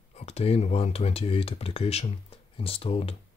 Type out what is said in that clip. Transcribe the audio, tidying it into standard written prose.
Octane 128 application installed.